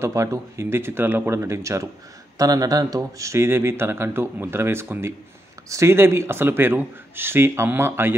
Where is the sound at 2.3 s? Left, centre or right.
Right.